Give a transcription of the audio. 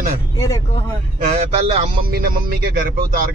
ये देखो। पहले हम मम्मी ने मम्मी के घर पे उतार।